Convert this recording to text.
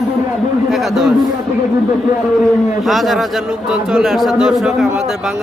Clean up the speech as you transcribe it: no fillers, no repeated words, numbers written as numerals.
একাদশ। হাজার হাজার লোকজন চলে আসছে দর্শক আমাদের বাংলা।